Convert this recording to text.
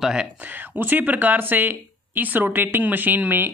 है। उसी प्रकार से इस रोटेटिंग मशीन में।